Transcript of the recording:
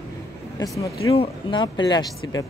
Я смотрю на пляж себя.